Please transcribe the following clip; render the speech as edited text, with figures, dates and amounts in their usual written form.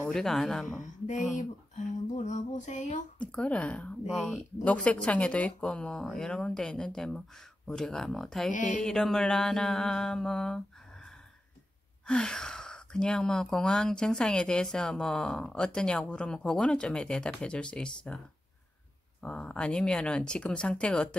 우리가 아나 뭐. 네이버 물어보세요. 그래. 뭐 녹색창에도 있고 뭐 여러 군데 있는데 뭐 우리가 뭐 다육이 이름을 아나 뭐 아휴, 그냥 뭐 공황 증상에 대해서 뭐 어떠냐고 물으면 그거는 좀 대답해 줄 수 있어. 아니면은 지금 상태가 어떠.